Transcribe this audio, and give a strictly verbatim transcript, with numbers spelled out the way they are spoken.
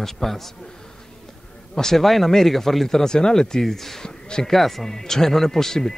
Spazio. Ma se vai in America a fare l'internazionale ti si incazzano, cioè non è possibile.